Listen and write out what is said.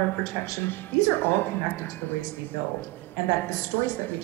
Protection. These are all connected to the ways we build, and that the stories that we